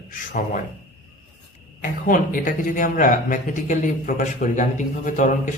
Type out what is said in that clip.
সময়। এখন এটাকে যদি আমরা ম্যাথমেটিক্যালি প্রকাশ করি, গাণিতিকভাবে ত্বরণকে।